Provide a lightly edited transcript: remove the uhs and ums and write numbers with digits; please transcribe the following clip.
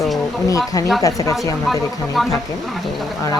তো উনি এখানেই কাছাকাছি আমাদের এখানেই থাকেন। তো আর।